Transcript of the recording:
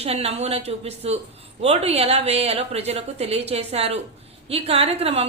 నమూనా చూపిస్తూ ఓటు ఎలా వేయాలో ప్రజలకు తెలియజేశారు. ఈ కార్యక్రమం.